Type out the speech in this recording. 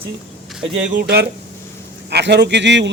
এই যে এই গরুটার 18 কেজি।